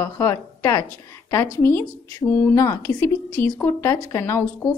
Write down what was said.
H, touch. Touch means छूना, किसी भी चीज़ को टच करना उसको।